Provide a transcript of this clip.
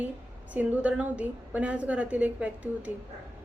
सिंधू तर नव्हती, पण ह्याच घरातील एक व्यक्ती होती.